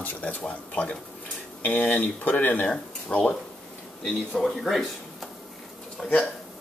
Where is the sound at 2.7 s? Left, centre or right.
Centre.